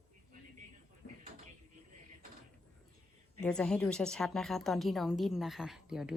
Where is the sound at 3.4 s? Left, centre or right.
Centre.